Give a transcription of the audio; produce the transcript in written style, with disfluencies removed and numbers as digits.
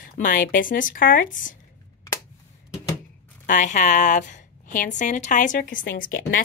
My business cards. I have hand sanitizer because things get messy.